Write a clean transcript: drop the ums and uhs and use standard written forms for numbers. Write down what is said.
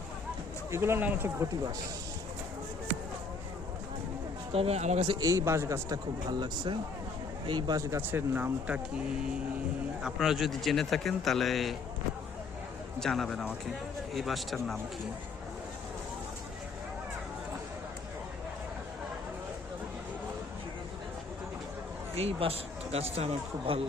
এগুলোর নাম হচ্ছে ঘটি বাঁশ। তবে আমার কাছে এই বাঁশ গাছটা খুব ভালো লাগছে। এই বাঁশ গাছের নামটা কি আপনারা যদি জেনে থাকেন তাহলে জানাবেন আমাকে, এই বাঁশটার নাম কি। এই বাঁশ গাছটা আমার খুব ভালো।